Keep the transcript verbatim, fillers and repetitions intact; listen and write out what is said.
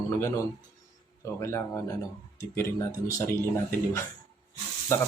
Na ganun. So, kailangan ano, tipirin natin yung sarili natin, di ba? Naka